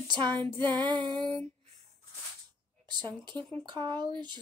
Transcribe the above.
Time then. Son came from college.